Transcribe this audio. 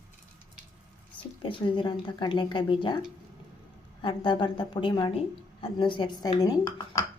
ಸಿಪ್ಪೆ ಸುಲಿದಿರೋಂಥ ಕಡಲೆಕಾಯಿ ಬೀಜ ಅರ್ಧ ಬರ್ಧ ಪುಡಿ ಮಾಡಿ ಅದನ್ನು ಸೇರಿಸ್ತಾ ಇದ್ದೀನಿ.